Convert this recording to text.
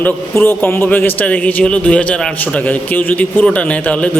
আমরা পুরো কম্বো প্যাকেজটা রেখেছি হলো 2800 টাকা। কেউ যদি পুরোটা নেয় তাহলে।